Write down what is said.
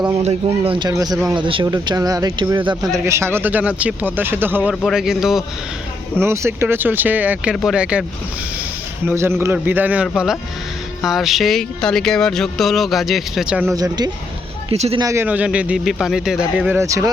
আসসালামু আলাইকুম, লঞ্চার বেসের বাংলাদেশ ইউটিউব চ্যানেলে আরেকটি ভিডিওতে আপনাদেরকে স্বাগত জানাচ্ছি। পদ্মা সেতু হওয়ার পরে কিন্তু নৌ সেক্টরে চলছে একের পর এক নৌযানগুলোর বিদায় নেওয়ার পালা। আর সেই তালিকায় এবার যুক্ত হলো গাজী এক্সপ্রেস 4 নৌযানটি। কিছুদিন আগে নৌযানটি দিব্যি পানিতে দাপিয়ে বেড়াচ্ছিল।